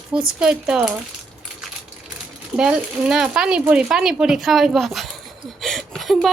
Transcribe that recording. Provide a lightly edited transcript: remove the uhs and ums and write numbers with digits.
ফুচকাই তো বেল না, পানিপুরি, পানিপুরি খাওয়াই বাবা।